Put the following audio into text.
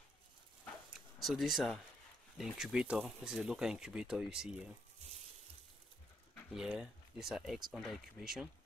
So these are the incubator. This is a local incubator you see here. Yeah, these are eggs under incubation.